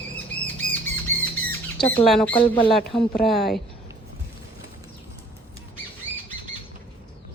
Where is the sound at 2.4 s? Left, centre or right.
Centre.